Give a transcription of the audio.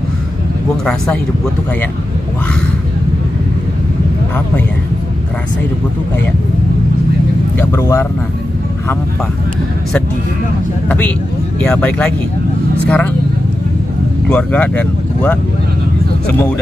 Gue ngerasa hidup gue tuh kayak, wah, apa ya, ngerasa hidup gue tuh kayak nggak berwarna, hampa, sedih. Tapi ya balik lagi, sekarang keluarga dan gue semua udah.